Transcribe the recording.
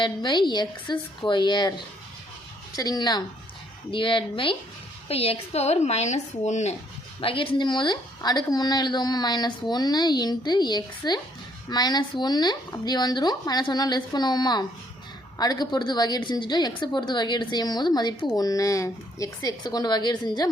By X square, சரிங்களா? Divide by இப்போ X power minus 1. வகையீடு செஞ்சும் போது அடுக்கு முன்னே எழுதுவோமா? Minus 1 into x minus 1 அப்படி வந்துடும். மைனஸ் ஒன்றா லெஸ் பண்ணுவோமா? அடுக்கு பொறுத்து வகையீடு செஞ்சுட்டோம். எக்ஸை பொறுத்து வகையீடு செய்யும் போது மதிப்பு 1. எக்ஸை கொண்டு வகையீடு செஞ்சால்.